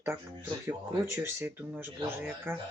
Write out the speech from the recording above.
Так трохи вкручуєшся і думаєш, боже, яка.